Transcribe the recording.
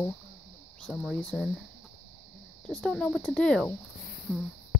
For some reason. Just don't know what to do.